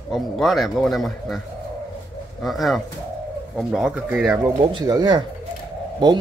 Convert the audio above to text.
Bông quá đẹp luôn anh em ơi nè. Đó, thấy không? Bông đỏ cực kỳ đẹp luôn, 4 xì rưỡi ha.